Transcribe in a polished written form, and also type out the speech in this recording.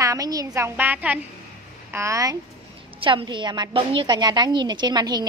80.000 dòng 3 thân. Đấy. Trầm thì mặt bông như cả nhà đang nhìn ở trên màn hình.